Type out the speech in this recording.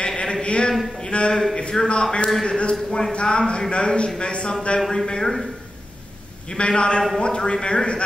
And again, you know, if you're not married at this point in time, who knows, you may someday remarry. You may not ever want to remarry, and